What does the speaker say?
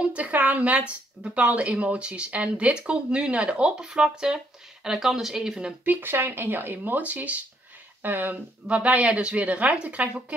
Om te gaan met bepaalde emoties. En dit komt nu naar de oppervlakte. En dat kan dus even een piek zijn in jouw emoties. Waarbij jij dus weer de ruimte krijgt. Oké,